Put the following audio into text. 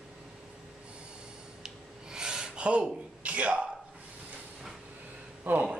Holy God. Oh my.